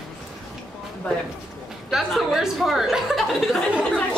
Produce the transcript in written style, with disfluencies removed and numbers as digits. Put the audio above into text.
But that's the worst part.